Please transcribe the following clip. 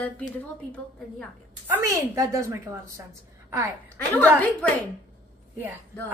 The beautiful people in the audience. I mean, that does make a lot of sense. All right. I know, I'm big brain. Yeah. Duh.